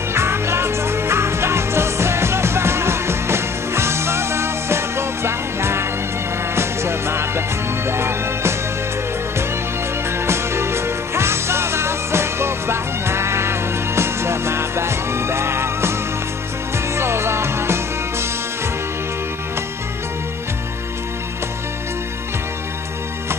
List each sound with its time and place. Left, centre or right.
0.1 s music: right
10.1 s music: right